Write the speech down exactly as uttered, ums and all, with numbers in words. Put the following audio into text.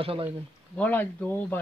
ماشاءاللہ جی۔ بولا دو۔